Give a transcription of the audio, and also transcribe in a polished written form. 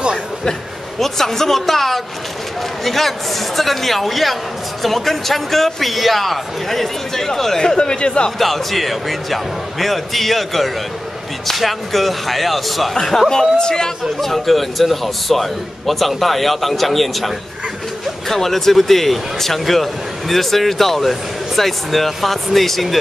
我长这么大，你看这个鸟样，怎么跟强哥比呀？你还有这一个嘞，特别介绍。舞蹈界，我跟你讲，没有第二个人比强哥还要帅。猛枪！强哥，你真的好帅哦！我长大也要当江彦强。看完了这部电影，强哥，你的生日到了，在此呢，发自内心的。